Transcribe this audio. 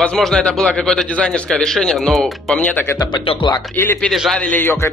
Возможно, это было какое-то дизайнерское решение, но по мне так это потек лак. Или пережарили ее.